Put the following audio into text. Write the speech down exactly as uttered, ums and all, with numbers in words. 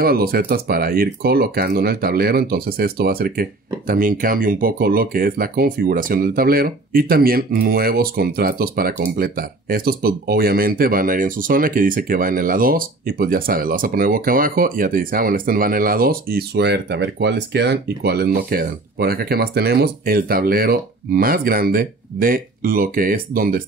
Losetas para ir colocando en el tablero. Entonces esto va a hacer que también cambie un poco lo que es la configuración del tablero y también nuevos contratos para completar. Estos pues obviamente van a ir en su zona, que dice que va en el A dos y pues ya sabes, lo vas a poner boca abajo y ya te dice, ah bueno, este va en el A dos y suerte, a ver cuáles quedan y cuáles no quedan. Por acá, ¿qué más tenemos? El tablero más grande de lo que es donde